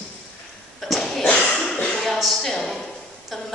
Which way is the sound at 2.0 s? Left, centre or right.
Centre.